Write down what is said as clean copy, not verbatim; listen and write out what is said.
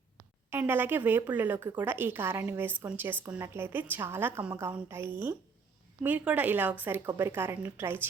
And అలాగే వేపుళ్ళలోకి కూడా ఈ కారాన్ని వేసుకొని చేసుకున్నట్లయితే చాలా కమ్మగా ఉంటాయి. మీరు కూడా ఇలా ఒకసారి కొబ్బరి కారాన్ని ట్రై చేయండి.